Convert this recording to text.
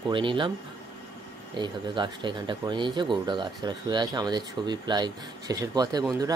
করে নিলাম। এইভাবে গাছটা এখানটা করে নিয়েছে, গরুটা গাছতলা শুয়ে আছে। আমাদের ছবি প্রায় শেষের পথে বন্ধুরা।